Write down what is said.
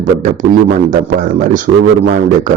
பட்ட புள்ளிமான் தப்பா. அது மாதிரி சிவபெருமானுடைய.